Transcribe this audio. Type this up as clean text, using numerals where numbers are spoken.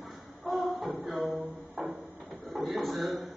Åh, jo. I det hele taget.